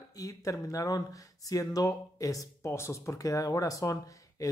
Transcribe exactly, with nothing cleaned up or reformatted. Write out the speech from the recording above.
Y terminaron siendo esposos, porque ahora son.